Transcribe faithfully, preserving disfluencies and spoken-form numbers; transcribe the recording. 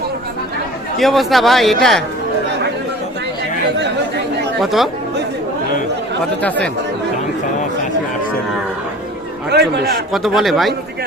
কি অবস্থা ভাই এটা? কত কত চাচ্ছেন? আটচল্লিশ। কত বলে ভাই?